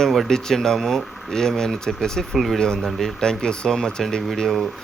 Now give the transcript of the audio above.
వడ్డించిండాము ఏమి అని చెప్పేసి ఫుల్ వీడియో ఉందండి. Thank you so much అండి వీడియో.